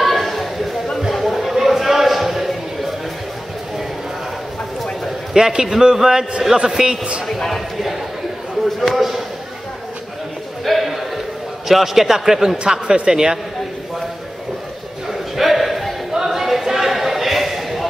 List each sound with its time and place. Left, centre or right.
0.0 s chatter: centre
1.1 s a sound: centre
5.4 s a man's voice: right
7.2 s speech: centre
8.6 s speech: centre
10.6 s a sound: centre
11.6 s a man's voice: centre
12.8 s speech: right
13.1 s a man's voice: right
15.3 s a sound: centre